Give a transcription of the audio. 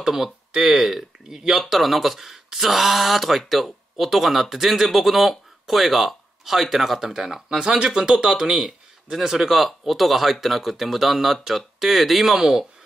と思って、やったらなんか、ザーとか言って音が鳴って、全然僕の声が入ってなかったみたいな。30分撮った後に、全然それが音が入ってなくて無駄になっちゃって、で、今も。